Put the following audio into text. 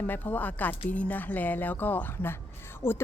ไหมเพราะว่าอากาศปีนี้นะแลแล้วก็นะโอ้